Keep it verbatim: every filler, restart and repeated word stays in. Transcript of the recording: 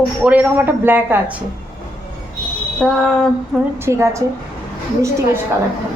ওর এরকম একটা ব্ল্যাক আছে, তা ঠিক আছে, মিষ্টি বেশ কালারটা।